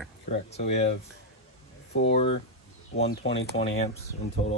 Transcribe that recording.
Correct. So we have 4 120 20 amps in total.